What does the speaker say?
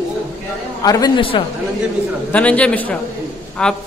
अरविंद मिश्रा, धनंजय मिश्रा। आप।